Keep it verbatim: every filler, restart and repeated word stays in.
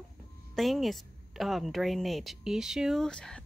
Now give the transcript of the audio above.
Thing is um, drainage issues.